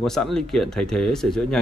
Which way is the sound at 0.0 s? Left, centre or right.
Centre.